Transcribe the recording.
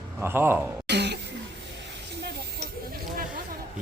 아하.